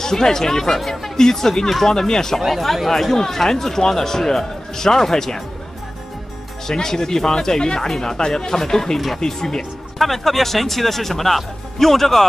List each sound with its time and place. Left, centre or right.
0.0 s speech: centre
0.7 s speech: centre
1.1 s speech: centre
2.4 s speech: centre
6.7 s speech: centre
9.9 s speech: centre